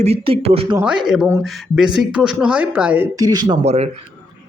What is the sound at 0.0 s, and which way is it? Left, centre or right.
Speech, right.